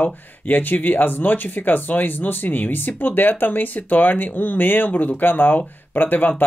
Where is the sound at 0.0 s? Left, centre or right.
Left.